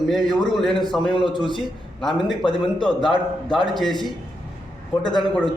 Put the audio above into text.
మేము ఎవరూ లేని సమయంలో చూసి నా మీదకి 10 మందితో దాడి చేసి కొట్టేదాన్ని కూడా.